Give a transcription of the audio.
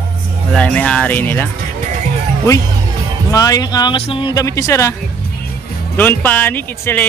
Wala yung may-ari nila. Uy, nga yung angas ng damit ni sir ah. Don't panic, it's